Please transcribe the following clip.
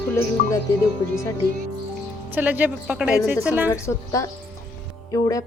फुलं घेऊन जाते देवपूजेसाठी. चला, जे पकडायचंय. चला. त्यानंतर सम्राट स्वतः एवढ्या.